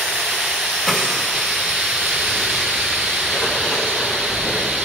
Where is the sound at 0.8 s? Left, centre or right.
Centre.